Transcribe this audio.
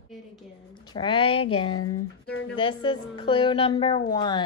It again. Try again. This is clue number 1.